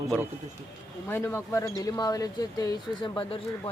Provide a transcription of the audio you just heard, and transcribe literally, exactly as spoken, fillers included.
બરોબર. હુમાયુનો મકબરો દિલ્હીમાં આવેલો છે. તે ઈસવીસન પંદરસો.